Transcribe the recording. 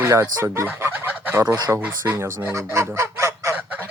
Гулять собі. Хороша гусиня з неї буде.